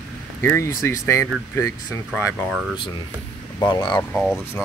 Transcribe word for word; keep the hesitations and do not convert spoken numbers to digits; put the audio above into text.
Here you see standard picks and pry bars and a bottle of alcohol that's not.